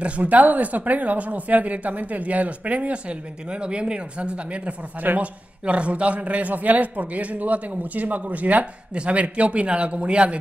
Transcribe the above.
El resultado de estos premios lo vamos a anunciar directamente el día de los premios, el 29 de noviembre, y no obstante también reforzaremos los resultados en redes sociales, porque yo sin duda tengo muchísima curiosidad de saber qué opina la comunidad de